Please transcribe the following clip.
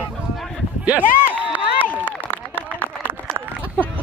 Yes! Yes! Nice!